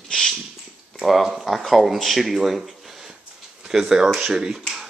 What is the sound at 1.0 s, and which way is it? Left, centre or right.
Speech, centre.